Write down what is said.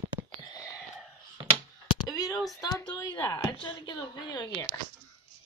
If you don't stop doing that, I'm trying to get a video here.